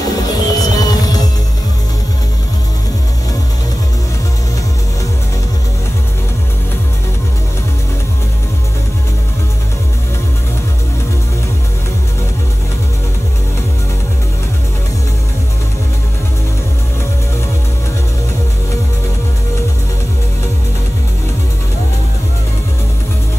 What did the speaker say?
These nights.